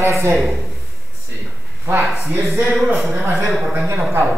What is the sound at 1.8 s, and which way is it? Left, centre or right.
Speech, right.